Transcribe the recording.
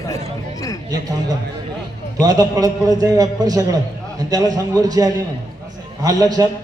एक काम कर, तू आता पळत पळत जाय परशाकडं आणि त्याला सांग वरची आली म्हणा. हा लक्षात.